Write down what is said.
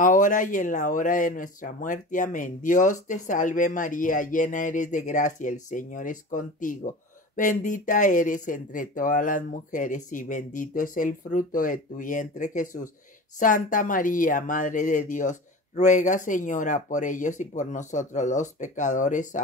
Ahora y en la hora de nuestra muerte. Amén. Dios te salve María, llena eres de gracia, el Señor es contigo. Bendita eres entre todas las mujeres y bendito es el fruto de tu vientre Jesús. Santa María, Madre de Dios, ruega Señora por ellos y por nosotros los pecadores,